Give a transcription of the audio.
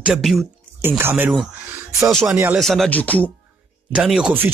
Debut in Cameroon. First one, Alexander Djiku, Daniel Kofi.